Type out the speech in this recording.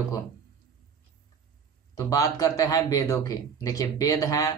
को। तो बात करते हैं वेदों की। देखिए वेद हैं।